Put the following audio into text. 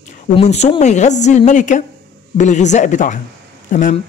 ومن ثم يغذي الملكة بالغذاء بتاعها. تمام.